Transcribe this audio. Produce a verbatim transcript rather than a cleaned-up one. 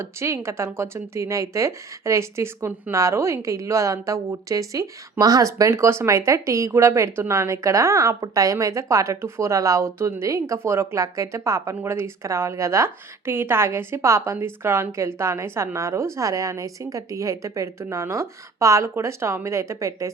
వచ్చి ఇంకా తను కొంచెం తిని అయితే రెస్ట్ తీసుకుంటున్నారు. ఇంకా ఇల్లు అదంతా ఊడ్చేసి మా హస్బెండ్ కోసం అయితే టీ కూడా పెడుతున్నాను ఇక్కడ. అప్పుడు టైం అయితే quarter to four అలా అవుతుంది. ఇంకా ఫోర్ ఓ క్లాక్ అయితే పాపను కూడా తీసుకురావాలి కదా. టీ తాగేసి పాపను తీసుకురావడానికి వెళ్తా అనేసి అన్నారు. సరే అనేసి ఇంకా టీ అయితే పెడుతున్నాను. పాలు కూడా స్టవ్ మీద అయితే పెట్టేసి.